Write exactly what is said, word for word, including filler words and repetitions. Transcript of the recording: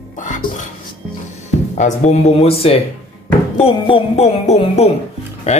As Boom Boom would say, boom, boom, boom, boom, boom. Right?